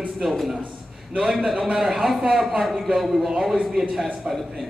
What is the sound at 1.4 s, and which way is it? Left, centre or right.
Speech, right.